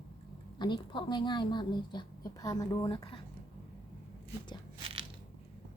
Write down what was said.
อันนี้เพาะง่ายๆมากเลยจ้ะจะพามาดูนะคะ นี่จ้ะ